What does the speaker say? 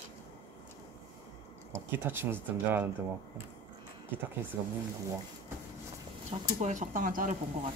막 기타 치면서 등장하는데 막 기타 케이스가 무기고 막. 저 그거에 적당한 짤을 본 것 같아요.